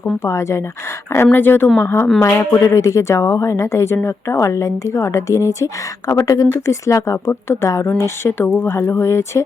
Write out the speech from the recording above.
পাওয়া যায় না। আর আমরা যেহেতু মায়াপুরের ওইদিকে যাওয়াও হয় না, তাই জন্য একটা অনলাইন থেকে অর্ডার দিয়ে নিয়েছি। কাপড়টা কিন্তু পিছলা কাপড়, তো দারুণ এসছে, তবু ভালো হয়েছে।